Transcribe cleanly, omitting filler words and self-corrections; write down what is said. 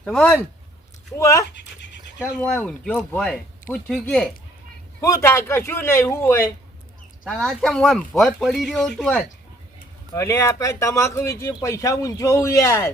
ચમન. હું હા? કેમ હોય ઊંઘ્યો ભોય? પૂછ્યું કે? શું થાય? કશું નહીં, શું હોય? તારા ચમ હોય ભોય પડી રહ્યો તું આજ? અરે, આપણે તમાકુ વેચી પૈસા ઊંચો યાર.